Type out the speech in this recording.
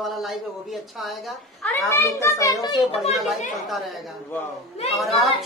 वाला लाइव है वो भी अच्छा आएगा। आप लोग के सहयोग से बढ़िया लाइव चलता रहेगा। और आप।